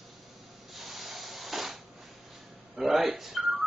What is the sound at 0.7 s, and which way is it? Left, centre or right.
Spray, centre.